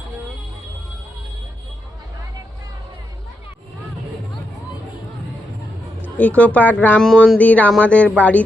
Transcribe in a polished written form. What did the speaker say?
Eco park Ram মন্দির আমাদের বাড়ি।